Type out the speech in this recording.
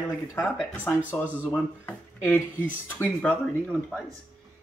Guitar, about the same size as the one Ed, his twin brother in England, plays.